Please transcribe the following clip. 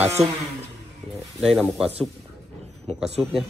Súp. Đây là một quả súp nhé.